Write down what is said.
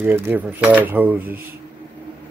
You got different size hoses.